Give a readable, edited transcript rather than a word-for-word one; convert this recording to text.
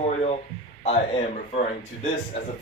I am referring to this as a